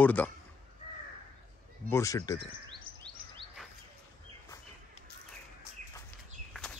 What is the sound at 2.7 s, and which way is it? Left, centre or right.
Chirp, centre.